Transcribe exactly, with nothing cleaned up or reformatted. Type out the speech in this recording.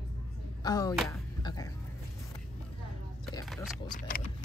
Oh yeah, okay. So yeah, middle school's good.